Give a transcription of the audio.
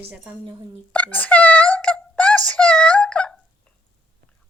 Там в нього нік. Пасхалка, пасхалка.